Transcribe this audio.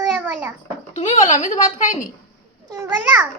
বলো। তুমি বলো, আমি তো ভাত খাইনি। তুমি বলো।